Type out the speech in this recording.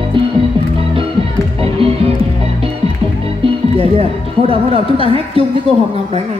Yeah, yeah. Hold on, chúng ta hát chung với cô Hồng Ngọc đoạn này.